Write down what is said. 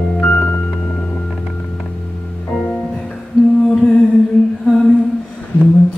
내가 노래를 하면 누가.